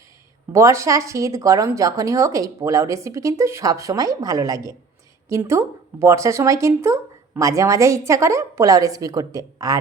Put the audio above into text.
বর্ষা, শীত, গরম যখনই হোক এই পোলাও রেসিপি কিন্তু সব সময় ভালো লাগে। কিন্তু বর্ষার সময় কিন্তু মাঝে মাঝে ইচ্ছা করে পোলাও রেসিপি করতে। আর